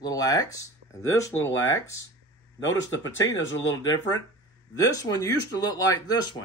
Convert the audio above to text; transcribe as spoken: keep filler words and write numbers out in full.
Little axe, and this little axe. Notice the patina's a little different. This one used to look like this one.